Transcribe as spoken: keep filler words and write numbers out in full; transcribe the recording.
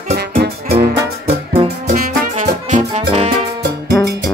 (no speech)